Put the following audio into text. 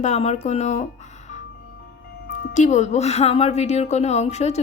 বা আমার কোনো কি বলবো, আমার ভিডিওর কোনো অংশ।